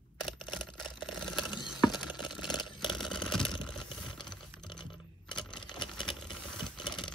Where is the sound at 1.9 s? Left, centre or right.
Centre.